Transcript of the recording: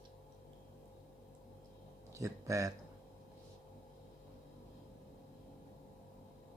78